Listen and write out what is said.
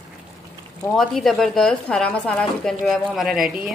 बहुत ही ज़बरदस्त हरा मसाला चिकन जो है वो हमारा रेडी है।